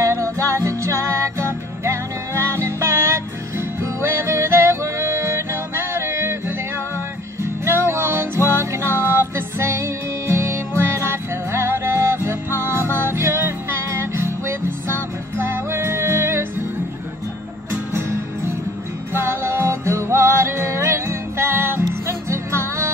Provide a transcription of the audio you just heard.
Pedaled on the track, up and down, around and back. Whoever they were, no matter who they are, no one's walking off the same. When I fell out of the palm of your hand with the summer flowers, followed the water and found friends of mine.